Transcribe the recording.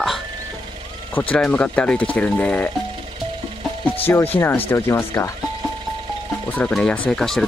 こちらへ向かって歩いてきてるんで、一応避難しておきますか。おそらくね、野生化してる。